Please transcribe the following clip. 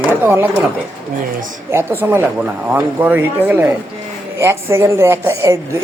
এত লাগবে না তো, এত সময় লাগবে না। অন গরম হিট হয়ে গেলে এক সেকেন্ডে একটা।